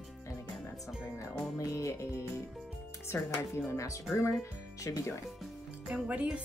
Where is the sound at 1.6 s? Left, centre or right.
Left.